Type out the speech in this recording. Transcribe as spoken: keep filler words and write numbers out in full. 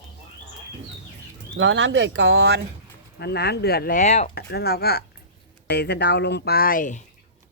รอน้ำเดือดก่อน มันน้ำเดือดแล้ว แล้วเราก็ ใส่สะเดาลงไป